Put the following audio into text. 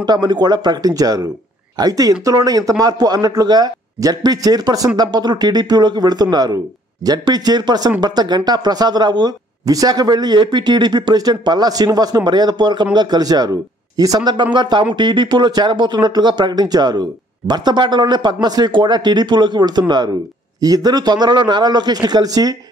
ఉంటామని కూడా ప్రకటించారు. అయితే ఇంతలోనే ఇంత మార్పు అన్నట్లుగా జడ్పీ చైర్పర్సన్ దంపతులు టీడీపీలోకి వెళుతున్నారు. జడ్పీ చైర్పర్సన్ భర్త గంటా ప్రసాదరావు విశాఖ వెళ్లి AP TDP president Palla శ్రీనివాస్ను మర్యాదపూర్వకంగా కలిశారు. ఈ సందర్భంగా తాము టీడీపీలో చేరబోతున్నట్లుగా ప్రకటించారు. భర్త బాటలోనే పద్మశ్రీ కూడా టీడీపీలోకి వెళుతున్నారు. ఈ ఇద్దరు తొందరలో నారా లోకేష్ ని కలిసి